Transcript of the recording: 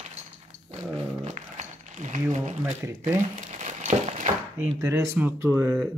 Виометрите. Интересното е